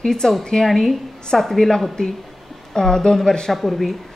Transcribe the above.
ही चौथी आणि सातवीला होती 2 वर्षापूर्वी.